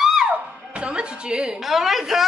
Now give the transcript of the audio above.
So much juice. Oh my god.